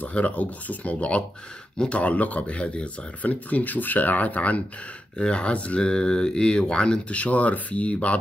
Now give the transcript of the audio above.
الظاهرة أو بخصوص موضوعات متعلقة بهذه الظاهرة. فنبتدي نشوف شائعات عن عزل إيه وعن انتشار في بعض.